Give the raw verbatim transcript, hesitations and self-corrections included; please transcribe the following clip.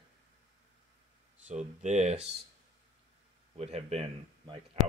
So this would have been like out.